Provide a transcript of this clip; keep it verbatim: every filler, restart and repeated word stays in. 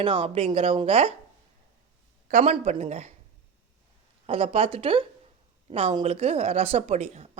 வேணும் அப்படிங்கிறவங்க கமெண்ட் பண்ணுங்கள். அதை பார்த்துட்டு நான் உங்களுக்கு ரசப்பொடி.